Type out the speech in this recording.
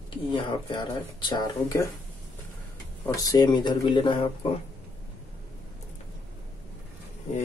यहाँ पे आ रहा है 4। ओके, और सेम इधर भी लेना है आपको।